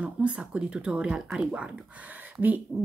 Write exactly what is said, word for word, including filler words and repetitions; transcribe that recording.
Un sacco di tutorial a riguardo. Vi